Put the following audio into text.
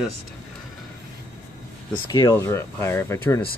Just the scales are up higher. If I turn the